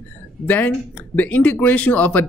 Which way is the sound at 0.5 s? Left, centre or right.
Left.